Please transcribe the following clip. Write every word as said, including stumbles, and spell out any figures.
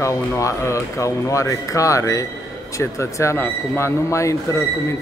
Ca un, ca un oarecare cetățean acum nu mai intră cum.